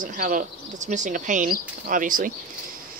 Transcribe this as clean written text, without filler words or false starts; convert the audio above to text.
That's missing a pane, obviously.